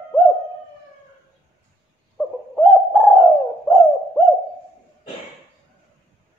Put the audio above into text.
(no speech)